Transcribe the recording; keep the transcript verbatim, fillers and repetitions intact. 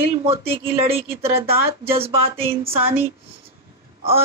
मोती की लड़ी की तरह दांत, जज्बात इंसानी। और।